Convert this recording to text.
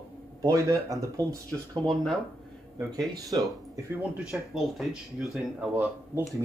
Boiler and the pumps just come on now. Okay, so if we want to check voltage using our multimeter,